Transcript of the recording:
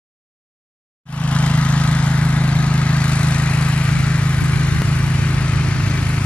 (no speech)